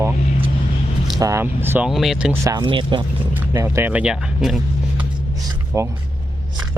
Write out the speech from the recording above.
3 2 เมตรถึง 3 เมตรครับ แล้วแต่ระยะ หนึ่ง สอง